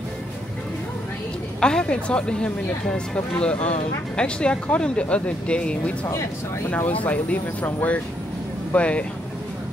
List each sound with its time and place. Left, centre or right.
1.6 s speech: centre